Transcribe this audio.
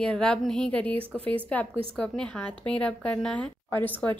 ये रब नहीं करिए इसको फेस पे, आपको इसको अपने हाथ पे ही रब करना है और इसको।